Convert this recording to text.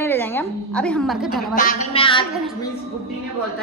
ले जाएंगे हम। अभी हम मार्केट जाने वाले। पागल मैं आज मींस बुड्ढी ने बोलता।